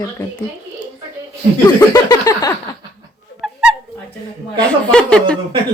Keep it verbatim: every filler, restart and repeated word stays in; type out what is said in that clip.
करते. अचानक. कसा पाहत होता तो?